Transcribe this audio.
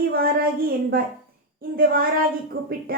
வாராகி என்பாய். இந்த வாராகி கூப்பிட்டால்.